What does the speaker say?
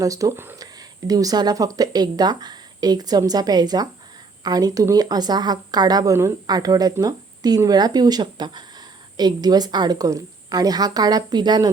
असतो. दिवसाला फक्त एकदा एक चमचा प्यायचा आणि तुम्ही असा हा काढा बनवून आठवड्यातनं 3 वेळा पिऊ शकता, एक दिवस आड करून. आणि हा काढा पिल्यानंतर.